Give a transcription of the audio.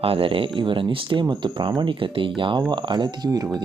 ಆದರೆ ಇವರ ನಿಷ್ಠೆ ಮತ್ತು ಪ್ರಾಮಾಣಿಕತೆ ಯಾವ ಅಳತೆಯೂ ಇರುವುದಿಲ್ಲ.